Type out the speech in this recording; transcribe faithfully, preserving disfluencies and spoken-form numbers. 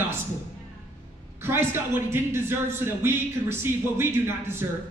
Gospel. Christ got what he didn't deserve so that we could receive what we do not deserve.